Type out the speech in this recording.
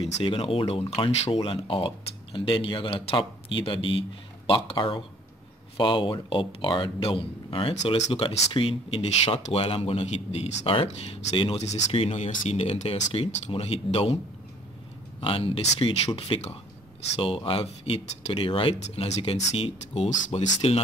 So you're going to hold down Control and Alt, and then you're going to tap either the back arrow, forward, up, or down. All right, so let's look at the screen in this shot while I'm going to hit these. All right, so you notice the screen now, you're seeing the entire screen. So I'm going to hit down and the screen should flicker. So I've hit to the right, and as you can see it goes, but it's still not.